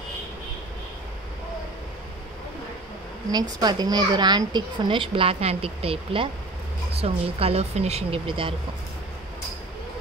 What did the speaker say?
Next பார்த்தீங்கன்னா இது ஒரு antique finish, black antique டைப்பில். ஸோ உங்களுக்கு கலர் ஃபினிஷிங் இப்படி தான் இருக்கும்.